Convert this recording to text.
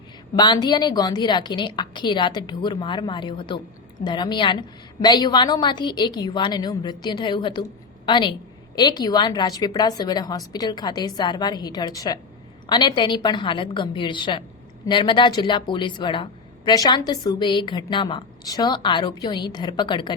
બાંધી અને ગોંધી રાખીને આખી રાત ઢોર માર માર્યો હતો. દરમિયાન બે યુવાનોમાંથી એક યુવાનનું મૃત્યુ થયું હતું અને એક યુવાન રાજપીપળા સિવિલ હોસ્પિટલ ખાતે સારવાર હેઠળ છે અને તેની પણ હાલત ગંભીર છે. નર્મદા જિલ્લા પોલીસ વડા પ્રશાંત સુબેએ ઘટનામાં છ આરોપીઓની ધરપકડ કરી.